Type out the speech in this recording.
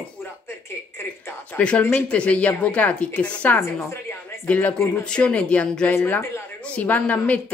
Specialmente se gli avvocati che sanno della corruzione di Angella si vanno a mettere.